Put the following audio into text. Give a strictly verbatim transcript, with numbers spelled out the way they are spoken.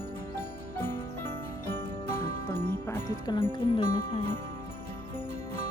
ครับตอนนี้พระอาทิตย์กำลังขึ้นเลยนะครับ